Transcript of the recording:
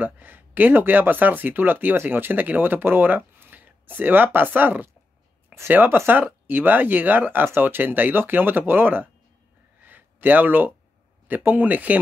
¿Qué es lo que va a pasar si tú lo activas en 80 kilómetros por hora? Se va a pasar. Se va a pasar y va a llegar hasta 82 kilómetros por hora. Te pongo un ejemplo.